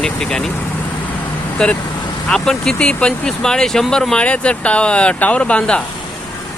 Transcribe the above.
अनेक ठिकाणी. तर आपण किती 25 माळे, 100 माळ्याचं टावर बांधा.